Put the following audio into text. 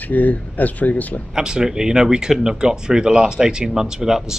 To you as previously. Absolutely. You know, we couldn't have got through the last 18 months without the